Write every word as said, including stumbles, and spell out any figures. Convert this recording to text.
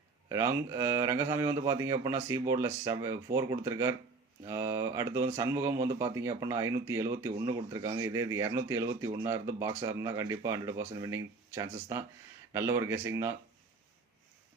ரங் ரங்கசாமி வந்து பார்த்தீங்க அப்படின்னா சி போர்டில் செவ ஃபோர் கொடுத்துருக்கார். அடுத்து வந்து சண்முகம் வந்து பார்த்தீங்க அப்படின்னா ஐநூற்றி எழுபத்தி ஒன்று கொடுத்துருக்காங்க. இதே இது இரநூத்தி எழுபத்தி ஒன்றா இருந்து பாக்ஸாக இருந்தால் கண்டிப்பாக hundred percent winning chances தான். நல்ல ஒரு கெஸிங் தான்.